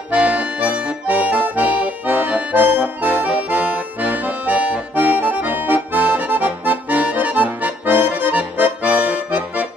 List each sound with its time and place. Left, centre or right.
0.1 s accordion: right
4.9 s accordion: right